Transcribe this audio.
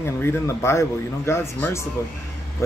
And reading the Bible. You know, God's merciful. But